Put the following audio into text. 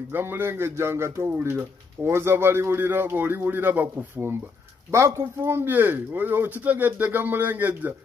Gamulengejja nga towulira, owoza baliwulira, oliwulira bakufumba. Bakufumbye, okitegedde gamulengejja.